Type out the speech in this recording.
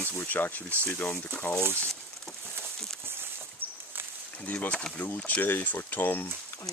Which actually sit on the cows. And here was the blue jay for Tom.